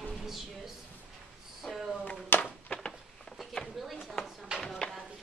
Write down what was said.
In his shoes, so you can really tell something about that.